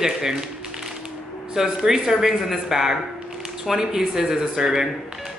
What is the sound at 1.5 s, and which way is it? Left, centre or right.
A woman's voice, centre.